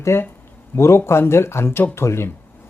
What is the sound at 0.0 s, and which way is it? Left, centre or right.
Speech, left.